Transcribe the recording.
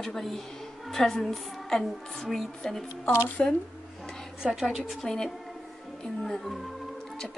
Everybody presents and sweets, and it's awesome. So I try to explain it in Japanese.